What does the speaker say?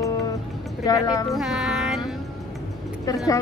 Dalam Tuhan. Kerja.